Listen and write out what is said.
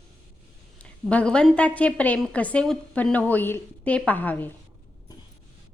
भगवंताचे प्रेम कसे उत्पन्न होईल ते पाहावे.